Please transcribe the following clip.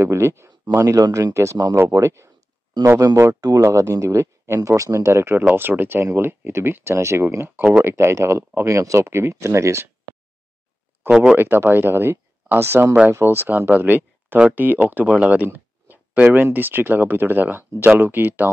Bole money laundering case mamla opor te November 2 laga din te bole Enforcement Directorate la osor te jai bole etu bi janaise koi kena khobor ekta ahi thaka tu apni khan sob ke bi janai di ase. Khobor ekta pai thaka te Assam Rifles khan pra tu 30 October laga din Peren district laga bitor te thaka Jalukie town.